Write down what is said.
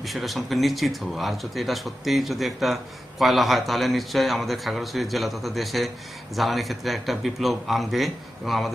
বিষয়টা সম্পর্কে নিশ্চিত হব। আর যদি এটা সত্যিই যদি একটা কয়লা হয়, তাহলে নিশ্চয়ই আমাদের খাগড়াছড়ি জেলা তথা দেশে জ্বালানি ক্ষেত্রে একটা বিপ্লব আনবে এবং আমাদের।